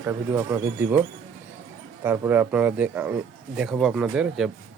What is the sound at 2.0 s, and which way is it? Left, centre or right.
Speech, centre.